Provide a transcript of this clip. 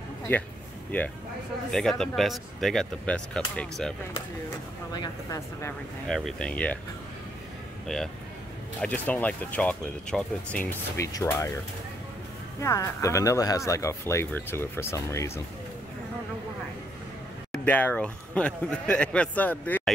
Okay. Yeah, yeah. So they got the best. They got the best cupcakes ever. They do. Well, they got the best of everything. Everything, yeah. Yeah. I just don't like the chocolate. The chocolate seems to be drier. Yeah. The vanilla has like a flavor to it for some reason. I don't know why. Daryl. What's up, dude?